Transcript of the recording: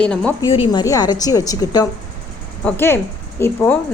நம்ம பியூரி மாதிரி அரைச்சி வச்சுக்கிட்டோம். ஓகே, இப்போது.